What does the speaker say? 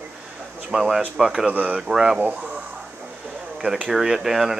It's my last bucket of the gravel. Got to carry it down and